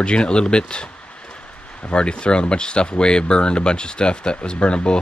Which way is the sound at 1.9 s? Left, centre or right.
Left.